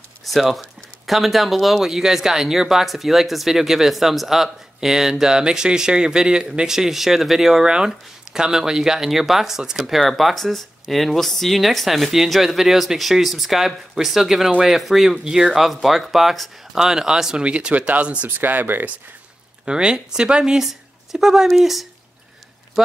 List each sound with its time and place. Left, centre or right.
0.2 s speech: centre; by 18.3 s right
18.4 s speech: right
19.6 s speech: centre